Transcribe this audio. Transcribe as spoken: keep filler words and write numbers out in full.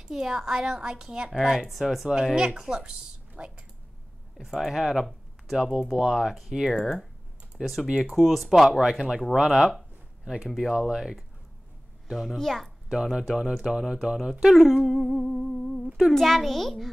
Yeah, I don't, I can't. All right, so it's like I can get close. Like, if I had a double block here, this would be a cool spot where I can like run up and I can be all like, Donna, yeah, Donna, Donna, Donna, Donna, doodaloo, doodaloo. Daddy,